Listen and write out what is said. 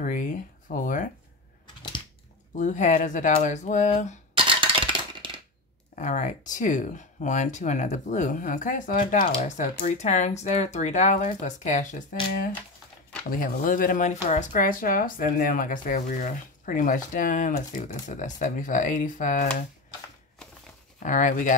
3, 4. Blue hat is $1 as well. All right, 2, 1, 2, another blue. Okay, so $1. So 3 turns there, $3. Let's cash this in. We have a little bit of money for our scratch offs. And then, like I said, we're pretty much done. Let's see what this is. That's 75, 85. All right, we got